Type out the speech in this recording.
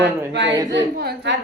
हे.